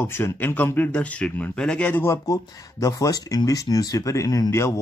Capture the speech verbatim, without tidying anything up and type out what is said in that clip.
Option and complete that statement. पहला क्या है देखो आपको, the first English newspaper in India.